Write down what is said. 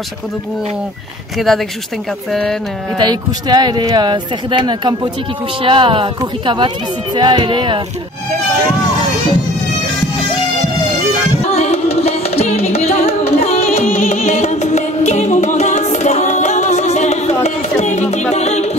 Pasako dugu Redadek sustenkatzen. Eta ikustea ere zer den kanpotik ikusia korrika bat bizitzea ere.